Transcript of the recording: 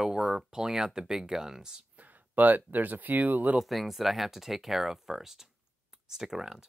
We're pulling out the big guns, but there's a few little things that I have to take care of first. Stick around.